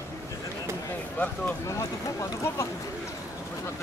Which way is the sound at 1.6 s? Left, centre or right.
Left.